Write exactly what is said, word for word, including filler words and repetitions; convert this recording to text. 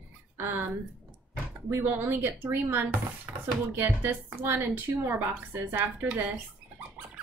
Um, we will only get three months, so we'll get this one and two more boxes after this.